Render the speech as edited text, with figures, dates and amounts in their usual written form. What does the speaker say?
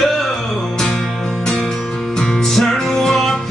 Turn and walk.